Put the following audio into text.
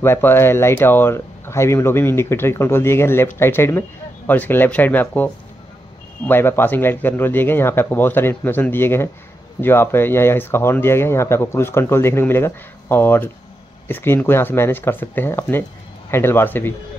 Wiper light और high beam low beam indicator के control दिए गए हैं left right side में, और इसके लेफ्ट साइड में आपको wiper passing light के कंट्रोल दिए गए हैं। यहाँ पे आपको बहुत सारे इन्फॉर्मेशन दिए गए हैं जो आप यहाँ इसका हॉर्न दिया गया है। यहाँ पे आपको क्रूज कंट्रोल देखने को मिलेगा और स्क्रीन को यहाँ से मैनेज कर सकते हैं अपने हैंडल बार से भी।